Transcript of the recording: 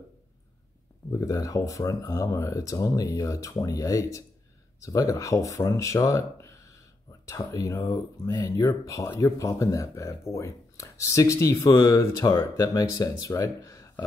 Look at that whole front armor. It's only 28. So if I got a whole front shot, you know, man, you're popping that bad boy. 60 for the turret. That makes sense, right?